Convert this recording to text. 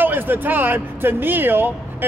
Is the time to kneel.